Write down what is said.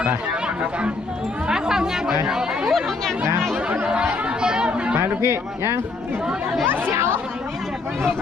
ไป ไปเข้ายาง ไป พูดเอายาง ไปลูกพี่ยัง เสียว